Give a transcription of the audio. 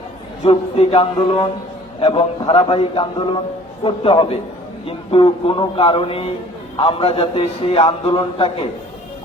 যৌক্তিক আন্দোলন এবং ধারাবাহিক আন্দোলন করতে হবে, কিন্তু কোনো কারণেই আমরা যাতে সেই আন্দোলনটাকে।